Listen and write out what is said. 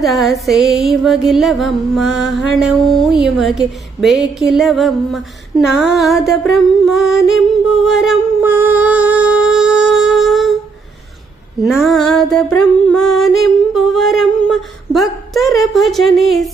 ದಾಸೆ ಇವಾಗಿಲ್ಲವಮ್ಮ, ಹಣವೂ ಇಮಗೆ ಬೇಕಿಲ್ಲವಮ್ಮ, ನಾದ ಬ್ರಹ್ಮನೆಂಬುವರಮ್ಮ, ನಾದ ಬ್ರಹ್ಮನೆಂಬುವರಮ್ಮ, ಭಕ್ತರ ಭಜನೆ.